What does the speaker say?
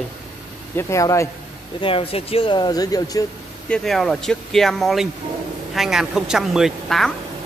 Tiếp theo đây, tiếp theo sẽ giới thiệu chiếc tiếp theo là chiếc Kia Morning 2018.